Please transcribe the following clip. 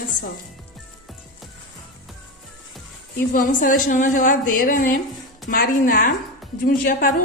Olha só. E vamos estar deixando na geladeira, né? Marinar de um dia para o